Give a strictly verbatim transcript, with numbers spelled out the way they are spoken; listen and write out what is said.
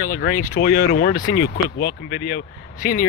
LaGrange Toyota. Wanted to send you a quick welcome video. Seeing the